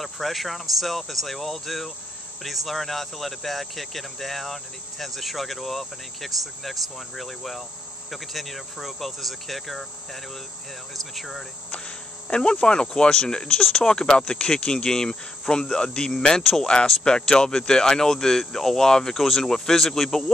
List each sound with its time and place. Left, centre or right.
0.0 s speech: centre
10.9 s speech: centre
12.3 s speech: left
19.1 s speech: centre